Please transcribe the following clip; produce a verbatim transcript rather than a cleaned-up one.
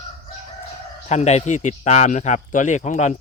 ท่านใดที่ติดตามนะครับ ตัวเลขของดอน